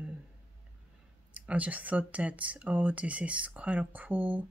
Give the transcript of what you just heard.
I just thought that, oh, this is quite a cool.